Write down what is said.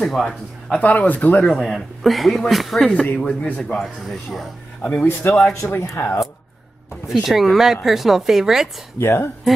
Boxes. I thought it was Glitterland. We went crazy with music boxes this year. I mean, we still actually have. Featuring my personal favorite. Yeah?